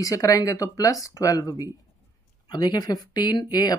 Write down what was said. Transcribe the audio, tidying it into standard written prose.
से कराएंगे तो प्लस 12b। अब देखिए 15a।